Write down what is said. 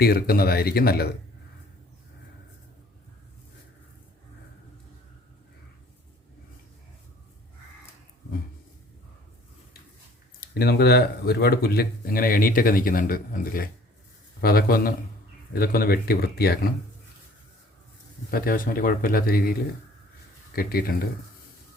ഇറുക്കുന്നതായിരിക്കും നല്ലത്. ഇനി നമുക്കിത് ഒരുപാട് പുല്ല് ഇങ്ങനെ എണീറ്റൊക്കെ നിൽക്കുന്നുണ്ട്, കണ്ടില്ലേ? അപ്പോൾ ഇതൊക്കെ ഒന്ന് വെട്ടി വൃത്തിയാക്കണം. ഇപ്പം അത്യാവശ്യം വലിയ കുഴപ്പമില്ലാത്ത രീതിയിൽ കെട്ടിയിട്ടുണ്ട്.